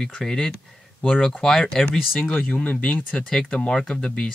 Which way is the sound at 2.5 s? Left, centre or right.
Left.